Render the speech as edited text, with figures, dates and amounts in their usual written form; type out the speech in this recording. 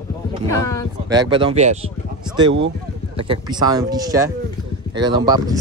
No. Bo jak będą, wiesz, z tyłu, tak jak pisałem w liście, jak będą babki.